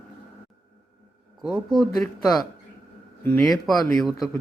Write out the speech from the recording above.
కోపోద్రిక్త నేపాల్ యువతకు.